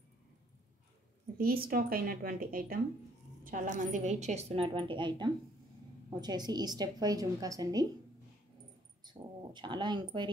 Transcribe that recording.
Restock అయినటువంటి item, చాలామంది wait చేస్తున్నటువంటి ఐటమ్ వచ్చేసి ఈ స్టెప్ 5 జుమ్కాస్ అండి. సో చాలా ఎంక్వైరీ.